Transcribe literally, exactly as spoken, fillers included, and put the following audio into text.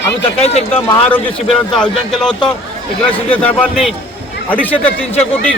आम्ही सकाळीच एकदा महाआरोग्य शिबिरांचं आयोजन केलं होतं. एकनाथ शिंदे साहेबांनी अडीचशे ते तीनशे कोटी.